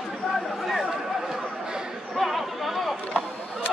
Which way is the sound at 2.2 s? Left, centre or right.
Centre.